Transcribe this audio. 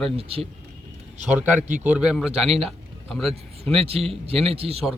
নিচ্ছি। সরকার কি করবে আমরা জানি না, আমরা শুনেছি জেনেছি সরকার।